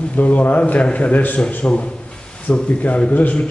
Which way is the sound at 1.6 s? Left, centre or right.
Left.